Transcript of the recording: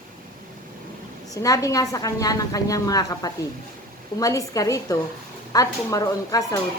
Sinabi nga sa kanya ng kanyang mga kapatid, "Umalis ka rito at pumaroon ka sa Judea.